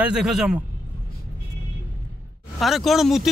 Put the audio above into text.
ଦେଖ ଯମ। ଆରେ କ'ଣ ମୂର୍ତ୍ତି।